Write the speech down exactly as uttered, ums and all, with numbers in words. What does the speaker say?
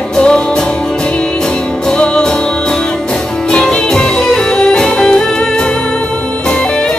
Only one is you.